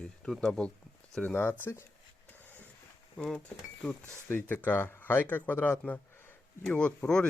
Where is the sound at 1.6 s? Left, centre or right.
Left.